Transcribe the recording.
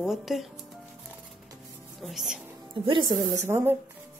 Ось. Вирізали ми з вами.